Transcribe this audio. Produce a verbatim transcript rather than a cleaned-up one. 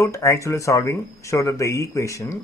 Without actually solving, show that the equation.